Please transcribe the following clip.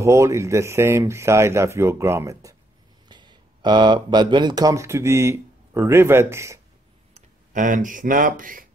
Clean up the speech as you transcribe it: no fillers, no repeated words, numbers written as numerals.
Hole is the same size of your grommet. But when it comes to the rivets and snaps,